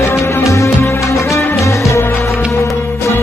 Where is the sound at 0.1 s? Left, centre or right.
Left.